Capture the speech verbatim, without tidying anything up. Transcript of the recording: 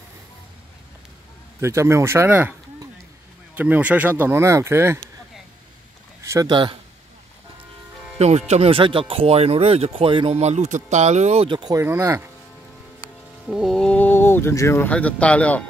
Để cho mình sai nè, cho mình sai sang tàu nó nè, ok. Sai ta, cho cho mình sai cho khoi nó đấy, cho khoi nó mà lú ta ta luôn, cho khoi nó nè. Ô, chân gì hay ta ta了。